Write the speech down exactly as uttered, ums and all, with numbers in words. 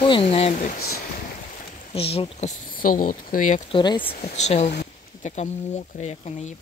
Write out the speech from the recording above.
Якою-небудь жутко солодкою, як турецька челба. Така мокра, як вона її.